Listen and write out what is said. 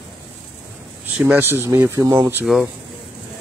She messaged me a few moments ago.